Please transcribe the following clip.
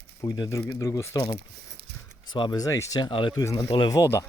Pójdę drugą stroną. Słabe zejście, ale tu jest na dole woda.